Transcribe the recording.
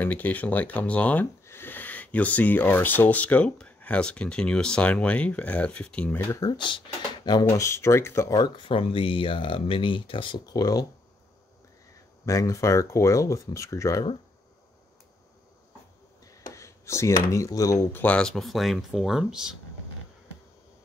Indication light comes on. You'll see our oscilloscope has a continuous sine wave at 15 megahertz. Now I'm going to strike the arc from the mini Tesla coil magnifier coil with a screwdriver. See a neat little plasma flame forms.